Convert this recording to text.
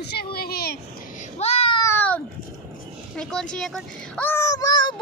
घुसे हुए हैं। वाह, ये कौन सी है? कौन? ओ वाह।